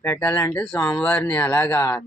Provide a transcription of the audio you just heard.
పెట్టాలంటే స్వామివారిని అలాగా.